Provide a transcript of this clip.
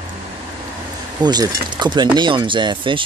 Oh, there's a couple of neons there, fish.